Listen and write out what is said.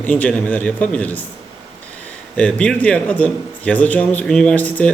İncelemeler yapabiliriz. Bir diğer adım, yazacağımız üniversite.